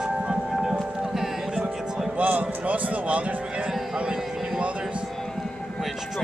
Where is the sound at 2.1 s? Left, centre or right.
Right.